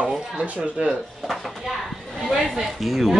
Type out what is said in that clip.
Make sure it's dead. Where is it? Ew.